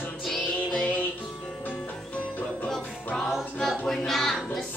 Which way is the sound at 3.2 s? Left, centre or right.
Centre.